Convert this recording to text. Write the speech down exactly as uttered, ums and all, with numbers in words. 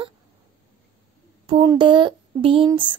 பூண்டு, பீன்ஸ்,